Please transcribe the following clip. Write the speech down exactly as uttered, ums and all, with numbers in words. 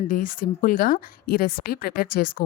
సింపుల్గా ఈ recipe prepare చేసుకో.